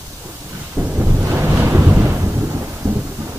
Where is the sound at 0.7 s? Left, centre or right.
Right.